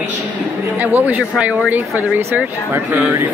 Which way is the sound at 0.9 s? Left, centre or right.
Right.